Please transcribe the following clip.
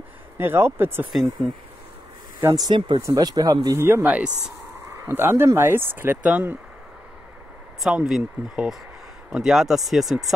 Eine Raupe zu finden? Ganz simpel, zum Beispiel haben wir hier Mais. Und an dem Mais klettern Zaunwinden hoch. Und ja, das hier sind